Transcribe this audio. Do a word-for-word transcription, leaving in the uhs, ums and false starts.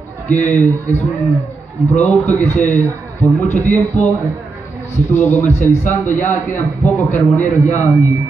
Que es un, un producto que se por mucho tiempo se estuvo comercializando, ya quedan pocos carboneros ya y.